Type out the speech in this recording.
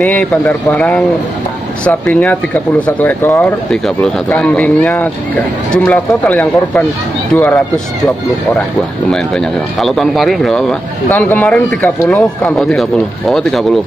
Ini Bantarbarang sapinya 31 ekor, 31 kambingnya 3. Jumlah total yang korban 220 orang. Wah, lumayan banyak ya. Kalau tahun kemarin berapa, Pak? Tahun kemarin 30, kambingnya 30. Oh, 30.